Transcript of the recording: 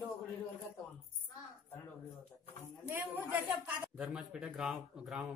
1 వరకు వస్తాం. 12 1 వరకు వస్తాం. ధర్మాజీపేట గ్రామం.